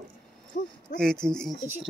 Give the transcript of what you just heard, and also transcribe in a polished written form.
1883.